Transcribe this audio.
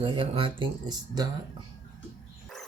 Ang ating isda.